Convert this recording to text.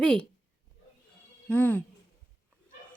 হুম।